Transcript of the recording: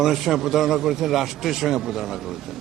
সঙ্গে প্রতারণা করেছেন, রাষ্ট্রের সঙ্গে প্রতারণা করেছেন।